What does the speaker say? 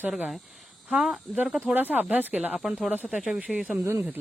निसर्ग आहे, हा जर का थोडासा अभ्यास केला आपण, थोडासा त्याच्याविषयी समजून घेतलं.